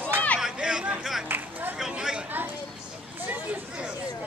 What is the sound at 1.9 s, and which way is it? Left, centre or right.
Chatter, centre.